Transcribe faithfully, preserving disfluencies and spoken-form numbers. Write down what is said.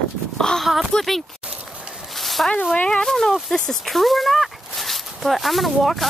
Oh, I'm flipping. By the way, I don't know if this is true or not, but I'm gonna walk